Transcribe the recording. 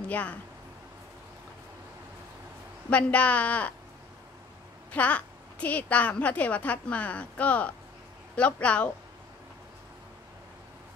ญา บรรดา พระที่ตามพระเทวทัตมาก็ ลบเล้า